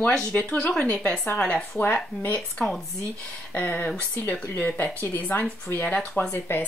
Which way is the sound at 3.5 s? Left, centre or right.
Left.